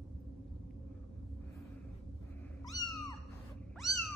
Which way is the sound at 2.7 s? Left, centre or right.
Centre.